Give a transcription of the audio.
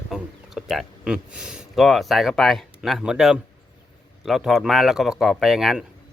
เข้าใจ ก็ใส่เข้าไปนะเหมือนเดิม เราถอดมาแล้วก็ประกอบไปอย่างนั้น